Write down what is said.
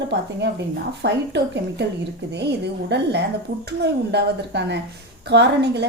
பார்த்தீங்க அப்படின்னா phyto chemical இருக்குது. இது உடலில் அந்த புற்றுநோய் உண்டாவதற்கான காரணிகளை